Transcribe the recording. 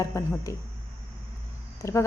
पण होते. तर बघा.